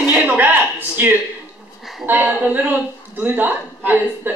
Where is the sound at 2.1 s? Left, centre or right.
Right.